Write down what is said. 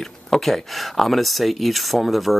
Okay, I'm going to say each form of the verb.